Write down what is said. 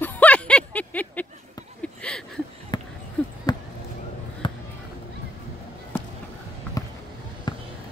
Wait.